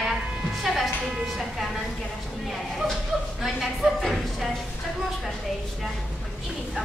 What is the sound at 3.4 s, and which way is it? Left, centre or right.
A woman's voice, centre.